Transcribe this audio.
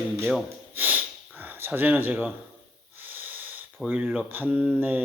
인데요. 자재는 제가 보일러 판넬.